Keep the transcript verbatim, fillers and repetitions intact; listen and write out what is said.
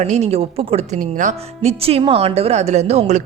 பண்ணி நீங்கள் ஒப்பு கொடுத்தீங்கன்னா நிச்சயமாக ஆண்டவர் அதுலேருந்து உங்களுக்கு.